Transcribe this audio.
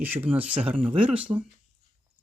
І щоб у нас все гарно виросло.